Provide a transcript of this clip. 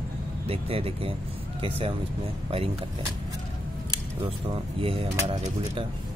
देखते हैं, देखें कैसे हम इसमें वायरिंग करते हैं। तो दोस्तों ये है हमारा रेगुलेटर।